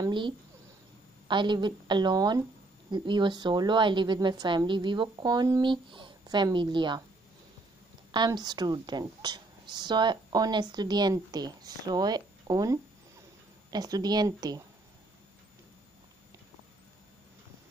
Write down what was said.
Family. I live with alone. Vivo solo. I live with my family. Vivo con mi familia. I'm student. Soy un estudiante. Soy un estudiante.